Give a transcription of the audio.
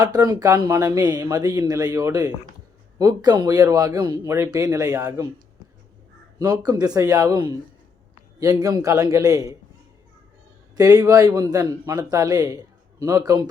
மாற்றம் காண் மனமே மதியின் நிலையோடு ஊக்கம் உயர்வாகும் உழைப்பே நிலையாகும். நோக்கும் திசையாவும் எங்கும் கலங்கலே தெளிவாய் உந்தன் மனத்தாலே நோக்கம்.